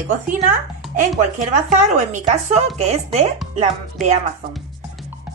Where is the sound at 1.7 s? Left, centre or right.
Right.